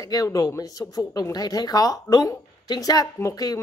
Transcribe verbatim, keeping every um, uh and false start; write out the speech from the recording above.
Kêu đổ phụ tùng thay thế khó. Đúng, chính xác. Một khi.